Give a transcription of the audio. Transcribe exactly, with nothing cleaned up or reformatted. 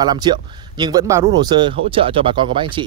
lăm triệu, nhưng vẫn bao rút hồ sơ hỗ trợ cho bà con của bác anh chị.